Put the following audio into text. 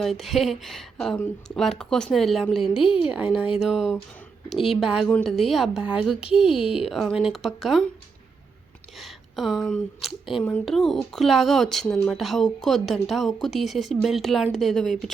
అయితే వర్క్ కోసమే వెళ్ళాంలేండి. ఆయన ఏదో ఈ బ్యాగ్ ఉంటుంది, ఆ బ్యాగుకి వెనక పక్క ఏమంటారు ఉక్కులాగా వచ్చిందనమాట. ఆ ఉక్కు వద్దంట, ఆ ఉక్కు తీసేసి బెల్ట్ లాంటిది ఏదో వేయించు.